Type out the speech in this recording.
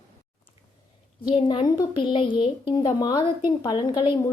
என் அன்பு பிள்ளையே, இந்த மாதத்தின் பலன்களை.